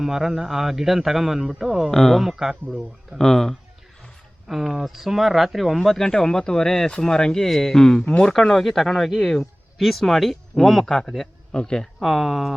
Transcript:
ಮರನ, ಆ ಗಿಡನ ತಗೊಂಬಂದ್ಬಿಟ್ಟು ಹೋಮಕ್ಕೆ ಹಾಕ್ಬಿಡು ಅಂತ. ಸುಮಾರು ರಾತ್ರಿ 9 ಗಂಟೆ 9:30 ಸುಮಾರಂಗಿ ಮುರ್ಕೊಂಡು ಹೋಗಿ ತಗೊಂಡೋಗಿ ಪೀಸ್ ಮಾಡಿ ಹೋಮಕ್ಕೆ ಹಾಕಿದೆ.